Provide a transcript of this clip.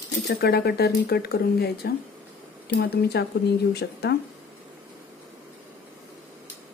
याच्या कडा कटरनी कट करून घ्यायच्या किंवा तुम्ही चाकूनी घेऊ शकता.